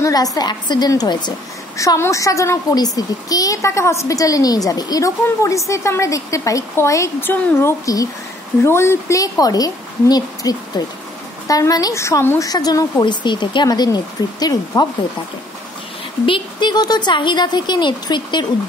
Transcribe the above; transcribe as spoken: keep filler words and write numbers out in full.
রাস্তায় অ্যাক্সিডেন্ট হয়েছে, সমস্যাজনক পরিস্থিতি, কে তাকে হসপিটালে নিয়ে যাবে, এরকম পরিস্থিতিতে আমরা দেখতে পাই কয়েকজন লোকই রোল প্লে করে নেতৃত্বের। তার মানে সমস্যাজনক পরিস্থিতি থেকে আমাদের নেতৃত্বের উদ্ভব হয়ে থাকে। ব্যক্তিগত চাহিদা থেকে নেতৃত্বের উদ্ভব।